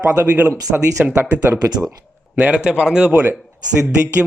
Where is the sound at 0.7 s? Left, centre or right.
Centre.